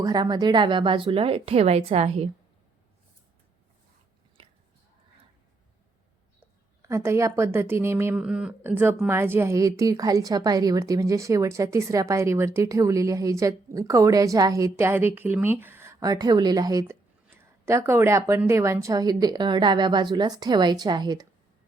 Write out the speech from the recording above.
घरामध्ये डाव्या बाजूला ठेवायचं आहे. आता या पद्धतीने मी जपमाळ जी आहे ती खालच्या पायरीवरती म्हणजे शेवटच्या तिसऱ्या पायरीवरती ठेवलेली आहे. ज्या कवड्या ज्या आहेत त्या देखील मी ठेवलेल्या आहेत. त्या कवड्या आपण देवांच्या डाव्या बाजूलाच ठेवायच्या आहेत.